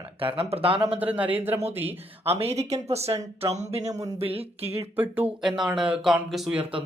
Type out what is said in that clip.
കാരണം പ്രധാനമന്ത്രി Narendra Modi American president ട്രംപിന് മുൻപിൽ കീഴ്പ്പെട്ടു എന്നാണ് കോൺഗ്രസ് ഉയർത്തുന്നത്.